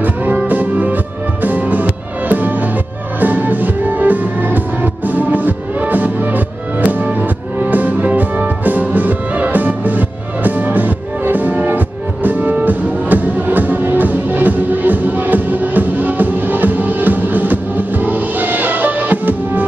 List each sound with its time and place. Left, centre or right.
0.0 s music: right